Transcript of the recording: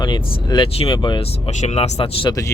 No nic, lecimy, bo jest 18:40.